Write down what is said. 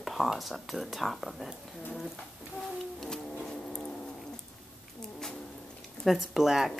Paws up to the top of it. That's black.